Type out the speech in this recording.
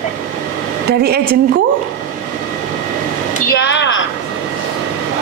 Dari agenku? Iya.